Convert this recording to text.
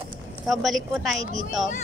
So, balik po tayo dito.